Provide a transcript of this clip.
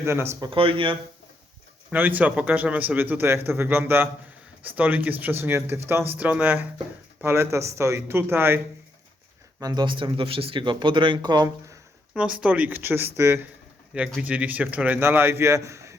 Idę na spokojnie. No i co, pokażemy sobie tutaj, jak to wygląda. Stolik jest przesunięty w tą stronę, paleta stoi tutaj. Mam dostęp do wszystkiego pod ręką. No stolik czysty, jak widzieliście wczoraj na live'ie.